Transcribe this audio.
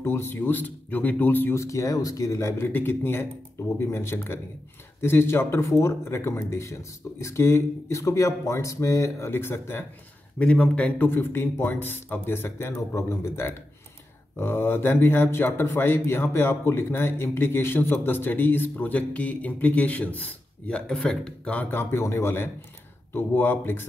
Tools used, जो भी tools use किया है उसकी रिलायबिलिटी कितनी है, तो वो भी मेंशन करनी है। This is chapter 4 recommendations. तो इसको भी आप पॉइंट्स में लिख सकते हैं, minimum 10 to 15 points आप दे सकते हैं, no problem with that. Then we have chapter 5, यहाँ पे आपको लिखना है implications of the study, इस प्रोजेक्ट की इम्प्लीकेशंस या इफेक्ट कहाँ कहाँ पे होने वाले हैं, तो वो आप लिख सकते।